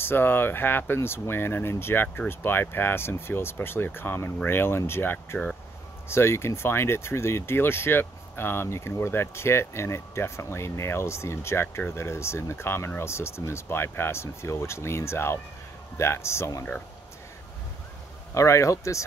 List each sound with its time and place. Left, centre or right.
0.0 s speech: left
18.3 s speech: left